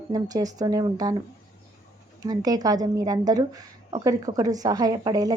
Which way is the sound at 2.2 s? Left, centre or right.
Centre.